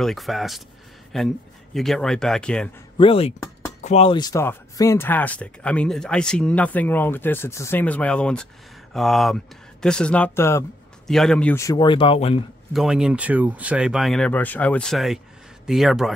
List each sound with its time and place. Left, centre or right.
0.0 s speech: centre
3.0 s speech: left
12.7 s speech: centre